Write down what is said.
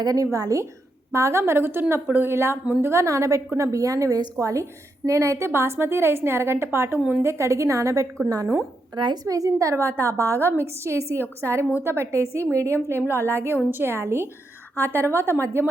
మరగనివ్వాలి. బాగా మరుగుతున్నప్పుడు ఇలా ముందుగా నానబెట్టుకున్న బియ్యాన్ని వేసుకోవాలి. నేనైతే బాస్మతి రైస్ని అరగంట పాటు ముందే కడిగి నానబెట్టుకున్నాను. రైస్ వేసిన తర్వాత బాగా మిక్స్ చేసి ఒకసారి మూత పెట్టేసి మీడియం ఫ్లేమ్లో అలాగే ఉంచేయాలి. ఆ తర్వాత మధ్య